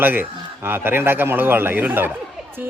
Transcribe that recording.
മുളക്. ആ കറി ഉണ്ടാക്കാൻ മുളക് വേണ്ട, എരുണ്ടാവില്ല.